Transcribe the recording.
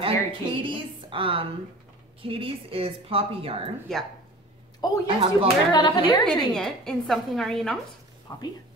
And Katie's is poppy yarn. Yeah. Oh yes, you picked that up. You're knitting it in something, are you not? Poppy?